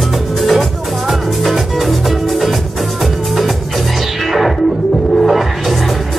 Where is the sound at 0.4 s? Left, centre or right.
Centre.